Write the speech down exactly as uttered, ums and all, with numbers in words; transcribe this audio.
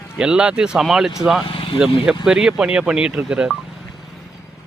எல்லாத்தையும் சமாளித்து தான் இதை மிகப்பெரிய பணியை பண்ணிகிட்டு இருக்கிறார்.